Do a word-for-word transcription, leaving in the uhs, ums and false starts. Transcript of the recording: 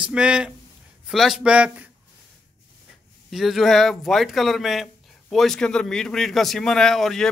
इसमें फ्लैशबैक ये जो है वाइट कलर में, वो इसके अंदर मीट ब्रीड का सीमन है और ये।